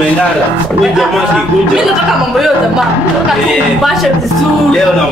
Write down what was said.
Umeng'ara. Huyu jamaa akikuja. Mimi nataka mambo hiyo jamaa. Mimi nataka tu umpashe vizuri. Leo na.